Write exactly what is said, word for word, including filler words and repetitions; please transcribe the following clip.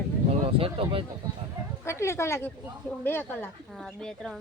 બોલો છે તો ભાઈ તો. કેટલી કલાક? બે કલાક. હા, બે ત્રણ.